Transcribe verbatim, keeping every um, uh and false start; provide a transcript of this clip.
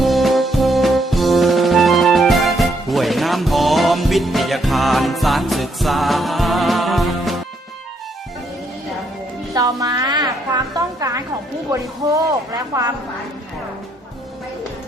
ห้วยน้ำหอมวิทยาคารสารศึกษา ต่อมาความต้องการของผู้บริโภคและความ